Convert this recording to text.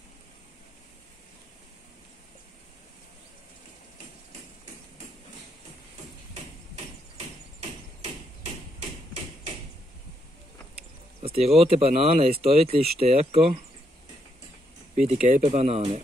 Also die rote Banane ist deutlich stärker wie die gelbe Banane.